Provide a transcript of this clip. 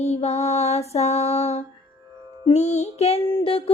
నివాస. నీకెందుకు?